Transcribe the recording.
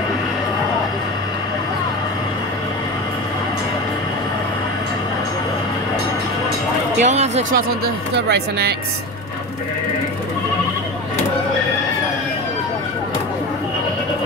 Young Essex on the racer next.